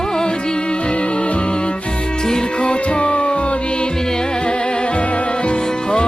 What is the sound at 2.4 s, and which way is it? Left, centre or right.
Music, left.